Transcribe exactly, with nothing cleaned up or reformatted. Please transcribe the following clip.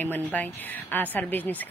मोनबाय, आसार बिजनेस।